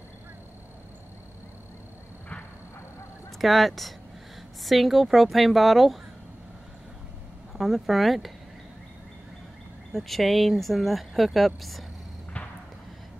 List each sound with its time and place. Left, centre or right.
3.3 s speech: centre
7.5 s speech: centre
9.9 s speech: centre